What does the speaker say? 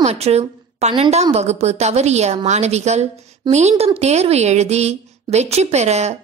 மற்றும் 12ஆம் வகுப்பு தவறிய மாணவிகள் மீண்டும் தேர்வு எழுதி வெற்றி பெற.